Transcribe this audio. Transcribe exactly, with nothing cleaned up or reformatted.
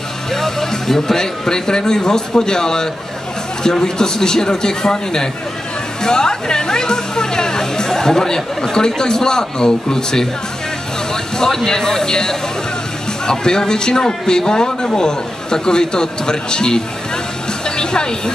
Jo, prej, prej trénují v hospodě, ale chtěl bych to slyšet o těch faninek. Jo, trénují v hospodě. Výborně. A kolik tak zvládnou, kluci? Hodně, hodně. A pijou většinou pivo nebo takový to tvrdší? To míchají.